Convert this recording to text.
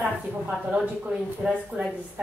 Psihopatologicului Infirescu la existența.